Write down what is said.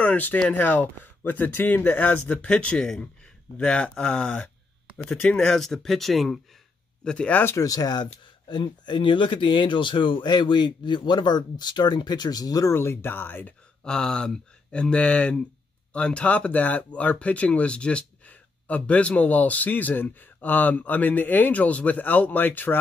Understand how with the team that has the pitching that the Astros have, and you look at the Angels who, hey, one of our starting pitchers literally died. And then on top of that, our pitching was just abysmal all season. I mean, the Angels without Mike Trout.